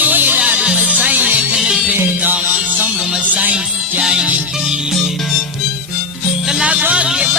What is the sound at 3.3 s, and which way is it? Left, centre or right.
Music, right.